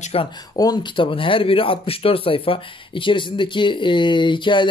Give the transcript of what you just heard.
Çıkan 10 kitabın her biri 64 sayfa. İçerisindeki hikayeler.